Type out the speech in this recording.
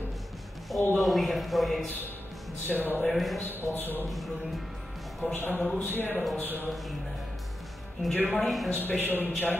Although we have projects in several areas, also including, of course, Andalusia, but also in Germany and especially in China.